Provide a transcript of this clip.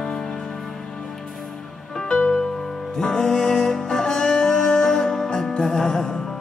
出会った。